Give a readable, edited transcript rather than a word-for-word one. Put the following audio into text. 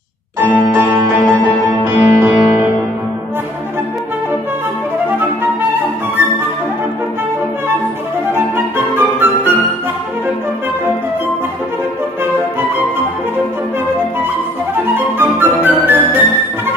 (no speech)